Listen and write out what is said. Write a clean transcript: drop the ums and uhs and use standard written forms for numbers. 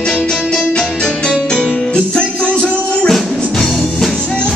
Just take those old records off the shelf.